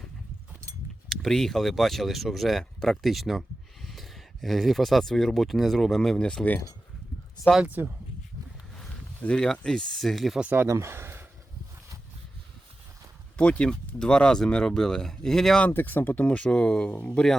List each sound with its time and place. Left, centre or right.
1.1 s speech: centre
7.8 s speech: right
9.2 s speech: centre
10.7 s a sound: right
13.3 s speech: centre
15.7 s speech: left; by 17.3 s centre